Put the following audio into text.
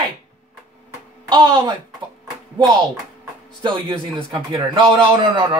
Oh my... Whoa! Still using this computer. No, no, no, no, no.